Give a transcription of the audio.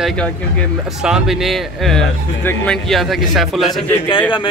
जाएगा, क्योंकि अरसलान भाई ने रिकमेंड किया था कि सैफुल्लाह से कहेगा।